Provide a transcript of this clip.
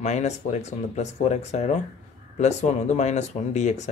Minus 4x வந்து plus 4x ஆகிடும், plus 1 வந்து மைனஸ் 1 dx.